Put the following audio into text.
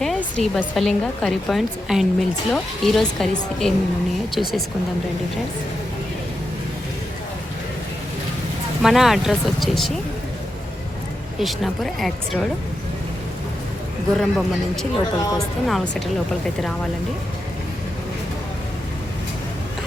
Shri Basavalinga curry points and మిల్స్లో ఈరోజు curries ఏమేమి ఉన్నాయో చూసేసుకుందాం రండి ఫ్రెండ్స్. మన అడ్రస్ వచ్చేసి కృష్ణాపూర్ ఎక్స్ రోడ్, గుర్రం బొమ్మ నుంచి లోపలికి వస్తే 4 సెట్ల లోపలికి అయితే రావాలండి.